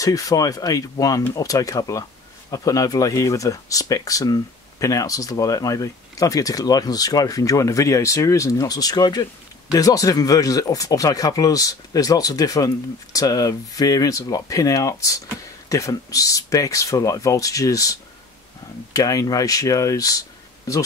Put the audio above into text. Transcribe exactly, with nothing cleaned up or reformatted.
two five eight one optocoupler. I put an overlay here with the specs and pinouts and stuff like that maybe. Don't forget to click like and subscribe if you're enjoying the video series and you're not subscribed yet. There's lots of different versions of optocouplers. There's lots of different uh, variants of like pinouts, different specs for like voltages, um, gain ratios. There's also